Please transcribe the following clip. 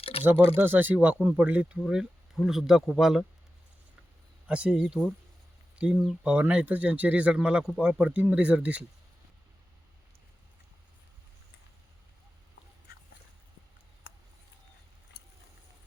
जबरदस्त अशी वाकून पडली तूर, फूलसुद्धा खूप आलं. अशी ही तूर 3 फवारण्या इथंच यांचे रिझल्ट मला खूप अप्रतिम रिझल्ट दिसले.